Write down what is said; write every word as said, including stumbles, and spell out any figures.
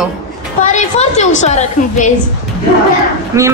Pare foarte ușoară când vezi. Mie.